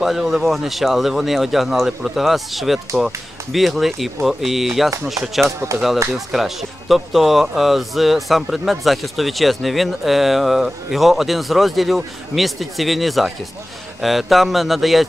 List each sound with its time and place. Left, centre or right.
0.0 s a man's voice: centre
5.7 s speech: right
6.1 s a man's voice: centre